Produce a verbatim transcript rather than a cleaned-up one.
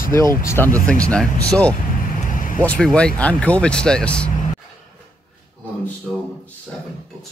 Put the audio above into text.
The old standard things now. So, what's my weight and COVID status? eleven stone seven, but